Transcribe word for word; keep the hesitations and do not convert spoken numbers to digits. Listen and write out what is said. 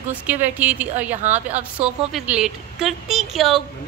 घुस के बैठी हुई थी और यहाँ पे अब सोफा पे लेट करती क्या।